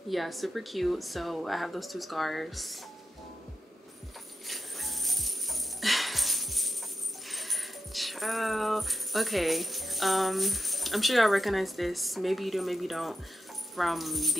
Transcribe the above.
Yeah, super cute. So I have those two scarves. Child. Okay, I'm sure y'all recognize this. Maybe you do, maybe you don't, from